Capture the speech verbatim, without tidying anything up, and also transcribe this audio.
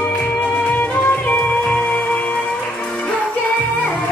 (no speech)